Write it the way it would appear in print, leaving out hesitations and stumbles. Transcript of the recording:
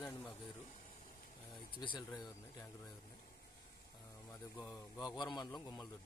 అండి మా పేరు, హెచ్పిసిఎల్ డ్రైవర్ని, ట్యాంకర్ డ్రైవర్ని. మాది గోకవరం మండలం గుమ్మళ్లదొడ్డి.